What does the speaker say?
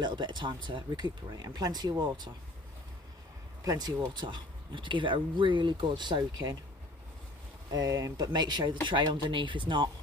Little bit of time to recuperate, and plenty of water. Plenty of water. You have to give it a really good soaking, but make sure the tray underneath is not